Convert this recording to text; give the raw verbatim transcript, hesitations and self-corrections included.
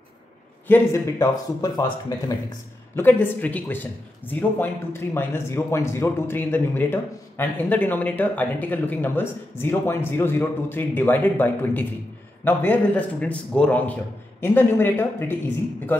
Here is a bit of super fast mathematics. Look at this tricky question. zero point two three minus zero point zero two three in the numerator, and in the denominator identical looking numbers zero point zero zero two three divided by twenty-three. Now where will the students go wrong here? In the numerator, pretty easy, because